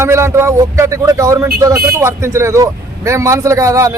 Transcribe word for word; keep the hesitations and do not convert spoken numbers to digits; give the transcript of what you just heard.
హామీలు అంటావా, ఒక్కటి కూడా గవర్నమెంట్ ఉద్యోగస్తులకు వర్తించలేదు. మేము మనుషులు కాదా?